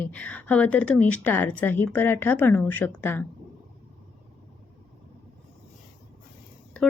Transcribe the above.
हवं तर तुम्ही स्टारचाही पराठा बनवू शकता.